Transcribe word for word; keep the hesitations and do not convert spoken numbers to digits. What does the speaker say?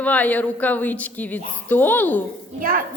Відриває рукавички від столу. Я.